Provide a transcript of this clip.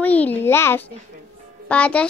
We left by the